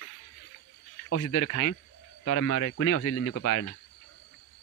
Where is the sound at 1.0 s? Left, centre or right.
Left.